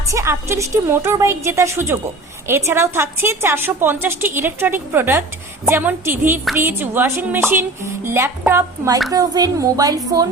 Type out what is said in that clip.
আছে 48টি motor bike জেতার সুযোগও। এছাড়াও থাকছে 450টি ইলেকট্রনিক প্রোডাক্ট, যেমন TV, fridge, washing machine, laptop, micro oven, mobile phone.